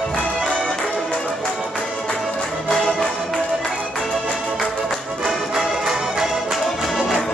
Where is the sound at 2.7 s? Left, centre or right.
Centre.